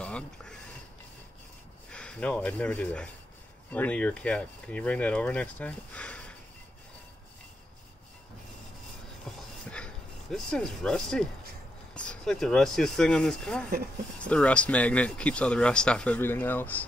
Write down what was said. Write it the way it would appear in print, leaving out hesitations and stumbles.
Dog? No, I'd never do that. Only your cat. Can you bring that over next time? This thing's rusty. It's like the rustiest thing on this car. It's the rust magnet. Keeps all the rust off everything else.